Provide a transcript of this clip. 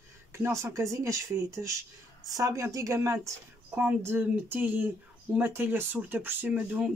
Que não são casinhas feitas. Sabem, antigamente, quando metiam uma telha solta por cima de um,